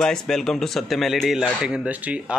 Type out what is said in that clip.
Guys, welcome to Satyam LED lighting industry.